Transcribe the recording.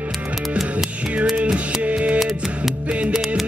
The shearing sheds and bending.